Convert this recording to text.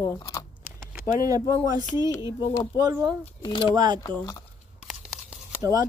Bueno, le pongo así y pongo polvo y lo bato. Lo bato.